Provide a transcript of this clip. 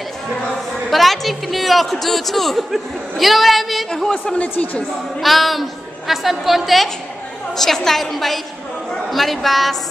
But I think New York do too. You know what I mean? And who are some of the teachers? Hassan Conte, Cheikh Tahirou Mbaye, Marie Bass.